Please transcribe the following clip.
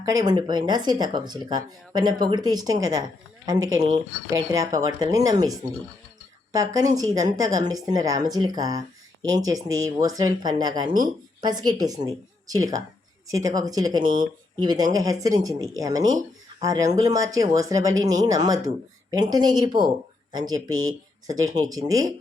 అక్కడే ఉండిపోయిందా సీతాకోక చిలుక. మరి పొగిడితే ఇష్టం కదా, అందుకని వెంటనే ఆ పొగడ్తల్ని నమ్మేసింది. పక్క నుంచి ఇదంతా గమనిస్తున్న రామచిలుక ఏం చేసింది? ఊసరవెల్లి పన్నాగాన్ని పసిగెట్టేసింది చిలుక. సీతాకోక చిలుకని ఈ విధంగా హెచ్చరించింది. ఏమని? ఆ రంగులు మార్చే ఊసరవల్లిని నమ్మద్దు, వెంటనే ఎగిరిపో అని చెప్పి సజెషన్ ఇచ్చింది.